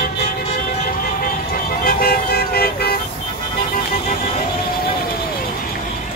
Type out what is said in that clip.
(no speech)